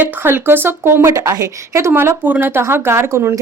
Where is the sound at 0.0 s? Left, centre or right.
Right.